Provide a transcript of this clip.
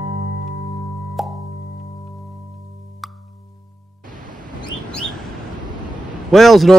Wales and